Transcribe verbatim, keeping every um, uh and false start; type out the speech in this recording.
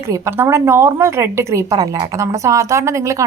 Creeper നമ്മുടെ normal red creeper അല്ല കേട്ടോ. നമ്മുടെ സാധാരണ നിങ്ങൾ.